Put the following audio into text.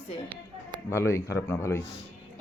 ভালোই, খারাপ না, ভালোই।